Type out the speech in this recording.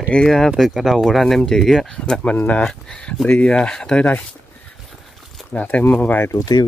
Từ cái đầu ra anh em chỉ là mình đi tới đây là thêm vài trụ tiêu.